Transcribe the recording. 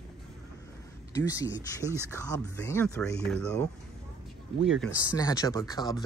Do see a Chase Cobb Vanth right here, though. We are going to snatch up a Cobb